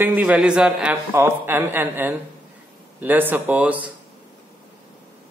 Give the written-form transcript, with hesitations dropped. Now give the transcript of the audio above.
The values are of m and n. Let's suppose.